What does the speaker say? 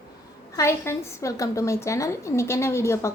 Hi friends, welcome to my channel. இன்றைக்கி என்ன video பார்க்க